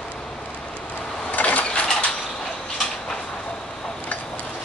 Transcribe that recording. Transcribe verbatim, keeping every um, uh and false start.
(no speech)